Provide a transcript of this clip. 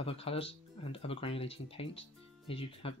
Other colours and other granulating paint is you can have